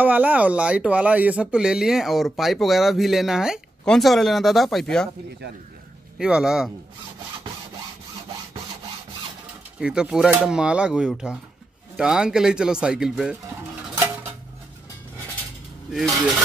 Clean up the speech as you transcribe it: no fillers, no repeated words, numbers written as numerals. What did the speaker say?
वाला और लाइट वाला ये सब तो ले लिए, और पाइप वगैरह भी लेना है। कौन सा वाला लेना दादा पाइप? या ये वाला। ये तो पूरा एकदम माला गोई उठा, टांग के ले चलो साइकिल पे। ये।